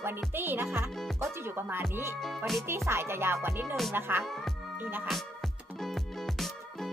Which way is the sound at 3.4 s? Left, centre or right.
Right.